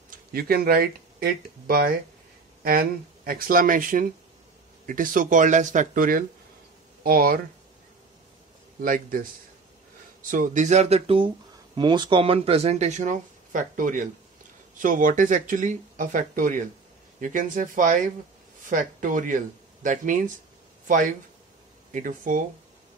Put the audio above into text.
You can write it by an exclamation, it is so called as factorial, or like this. So these are the two most common presentation of factorial. So what is actually a factorial? You can say 5 factorial, that means 5 into 4.